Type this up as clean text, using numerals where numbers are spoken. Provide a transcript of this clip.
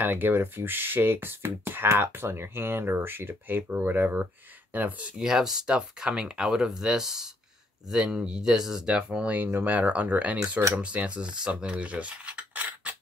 Kind of give it a few shakes, a few taps on your hand or a sheet of paper or whatever. And if you have stuff coming out of this, then this is definitely, no matter under any circumstances, it's something that just